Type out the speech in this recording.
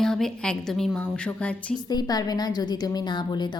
হবে একদমই মাংস খাচ্ছি, বুঝতেই পারবে না যদি তুমি না বলে দাও।